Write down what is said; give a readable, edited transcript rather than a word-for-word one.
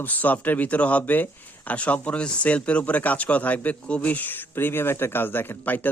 সফটের ভিতরে হবে আর সম্পূর্ণ কিছু সেলফের উপরে কাজ করা থাকবে। খুবই প্রিমিয়াম একটা কাজ। দেখেন পাইটটা।